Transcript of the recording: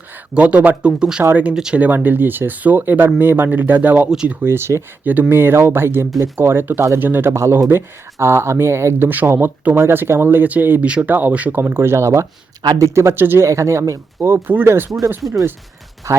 গতবার টুংটুং শহরে কিন্তু ছেলে বান্ডেল দিয়েছে, সো এবার মেয়ে বান্ডেলটা দেওয়া উচিত হয়েছে, যেহেতু মেয়েরাও ভাই গেম প্লে করে, তো তাদের জন্য এটা ভালো হবে। আমি একদম সহমত। তোমার কাছে কেমন লেগেছে এই বিষয়টা অবশ্যই কমেন্ট করে জানাবা। আর দেখতে পাচ্ছ যে এখানে আমি ও full damage, full damage, full damage. ভাই।